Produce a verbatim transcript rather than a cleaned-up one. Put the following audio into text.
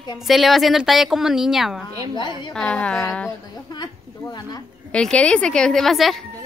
Se le va haciendo el talle como niña, va. Ajá. Yo voy a ganar. ¿El qué dice que usted va a hacer?